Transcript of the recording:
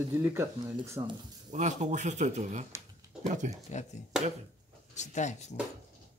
Деликатный Александр. У нас, по-моему, шестой тур, да? Пятый. Пятый. Пятый? Читай вслух.